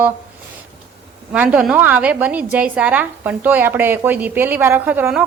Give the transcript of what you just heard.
વાંધો ન આવે, બની જ જાય સારા. પણ તોય આપણે કોઈ દી પહેલી વાર અખતરો ન.